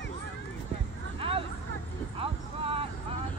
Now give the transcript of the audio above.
Alex, outside.